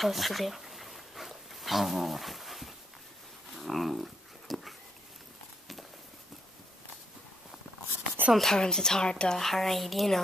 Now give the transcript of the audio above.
Supposed to do. Sometimes it's hard to hide.